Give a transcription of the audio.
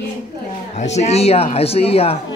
还是一啊，还是一啊。